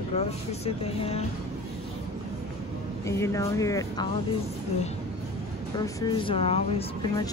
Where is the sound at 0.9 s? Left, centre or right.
Centre.